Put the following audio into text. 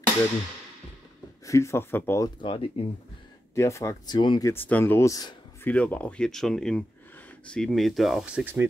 Werden vielfach verbaut, gerade in der Fraktion geht es dann los. Viele aber auch jetzt schon in 7 Meter, auch 6,50 Meter.